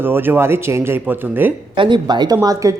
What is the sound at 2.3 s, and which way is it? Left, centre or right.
Speech, right.